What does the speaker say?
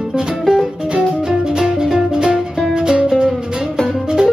(no speech)